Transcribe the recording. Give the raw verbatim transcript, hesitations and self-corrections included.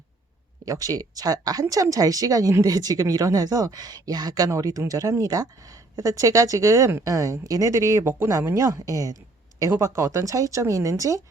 역시 자, 한참 잘 시간인데 지금 일어나서 약간 어리둥절합니다. 그래서 제가 지금 어, 얘네들이 먹고 남은요, 예, 애호박과 어떤 차이점이 있는지.